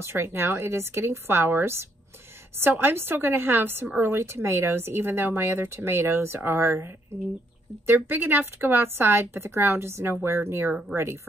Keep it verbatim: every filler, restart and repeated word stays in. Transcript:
Right now it is getting flowers. So I'm still gonna have some early tomatoes, even though my other tomatoes are, they're big enough to go outside, but the ground is nowhere near ready for